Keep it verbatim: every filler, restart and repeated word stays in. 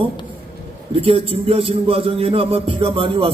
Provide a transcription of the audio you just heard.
이렇게 준비하시는 과정에는 아마 비가 많이 왔.